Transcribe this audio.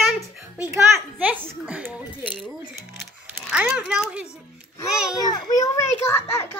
And we got this cool dude. I don't know his name. We already got that guy.